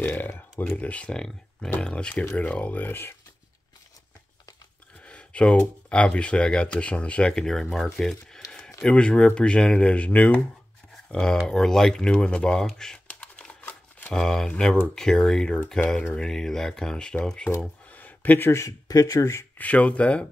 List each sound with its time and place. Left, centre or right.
0.0 s speech: left
5.0 s speech: left
7.7 s a sound: centre
8.8 s speech: centre
11.1 s speech: centre
13.2 s shuffling cards: left
14.1 s speech: centre
17.9 s a sound: left
18.5 s speech: left
19.6 s speech: left